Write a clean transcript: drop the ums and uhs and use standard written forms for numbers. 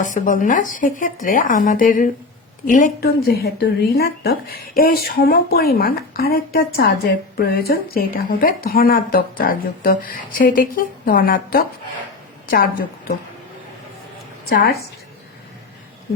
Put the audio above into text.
Possible না। সেক্ষেত্রে আমাদের ইলেকট্রন যেহেতু ঋণাত্মক, এর সমপরিমাণ আরেকটা চার্জের প্রয়োজন, যেটা হবে ধনাত্মক চার্জযুক্ত। সেটা কি? ধনাত্মক চার্জযুক্ত, চার্জ।